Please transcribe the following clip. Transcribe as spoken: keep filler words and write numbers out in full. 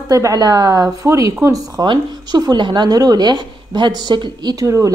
طيب على four يكون سخون. شوفوا لهنا نروليه بهذا الشكل يترولا.